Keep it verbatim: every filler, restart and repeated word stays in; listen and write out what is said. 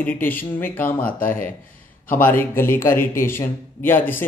Irritation में काम आता है, हमारे गले का इरिटेशन या जिसे।